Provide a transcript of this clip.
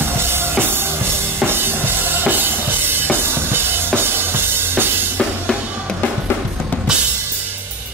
(no speech)